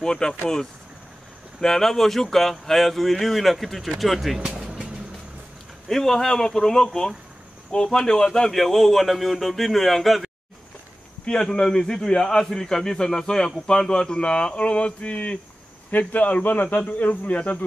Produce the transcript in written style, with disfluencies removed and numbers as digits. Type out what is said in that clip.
Waterfalls, na yanavyoshuka hayazuiliwi na kitu chochote. Hivyo haya maporomoko kwa upande wa Zambia, wao wana miundombinu ya ngazi. Pia tuna misitu ya asili kabisa na sio ya kupandwa. Tuna almost hekta 43,300.